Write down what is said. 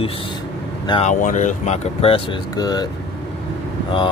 Now I wonder if my compressor is good.